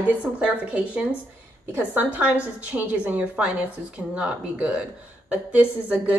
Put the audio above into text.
I did some clarifications because sometimes the changes in your finances cannot be good, but this is a good